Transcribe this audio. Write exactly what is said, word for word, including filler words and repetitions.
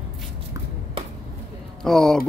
Oh,